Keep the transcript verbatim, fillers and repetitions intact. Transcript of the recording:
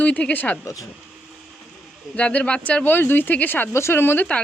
দুই থেকে সাত বছর, যাদের বাচ্চার বয়স দুই থেকে সাত বছরের মধ্যে তারা।